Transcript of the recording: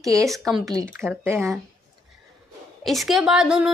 Case complete करते हैं। इसके बाद उन्होंने।